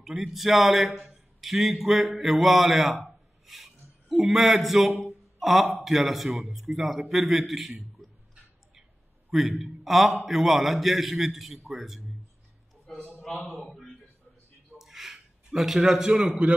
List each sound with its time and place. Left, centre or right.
0.0 s a man's voice: centre
1.0 s mantra: centre
5.0 s a sound: centre
5.9 s a man's voice: centre
9.3 s a man's voice: centre
13.2 s a man's voice: centre
14.8 s a sound: centre
16.2 s a man's voice: right